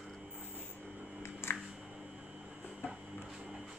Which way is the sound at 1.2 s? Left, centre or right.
Left.